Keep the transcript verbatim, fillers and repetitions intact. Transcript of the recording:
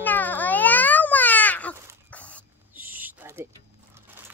Shh, ade.